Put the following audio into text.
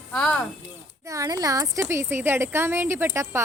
ഇതാണ് last piece. ഇത് എടുക്കാൻ വേണ്ടി പെട്ട.